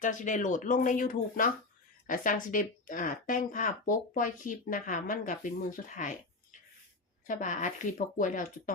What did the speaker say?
จะสิได้โหลดลงใน YouTube เนาะ สั่งสิได้แต่งภาพปกปล่อยคลิปนะคะ มันก็เป็นมื้อสุดท้าย ชบาอัดคลิปพ่อกล้วยแล้วจะต้อง